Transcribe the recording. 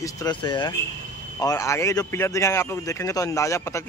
इस तरह से है। और आगे के जो पिलर दिखाएंगे आप लोग देखेंगे तो अंदाज़ा पता।